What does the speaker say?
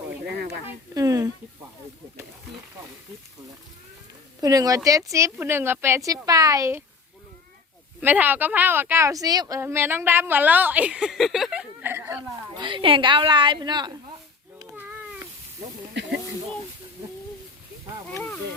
แล้วว่า ผู้หนึ่งว่า70ผู้หนึ่งว่า80ไป แม่เฒ่ากับห้าว่า90เออแม่น้องดำว่า100แห่งก็เอาลายพี่น้อง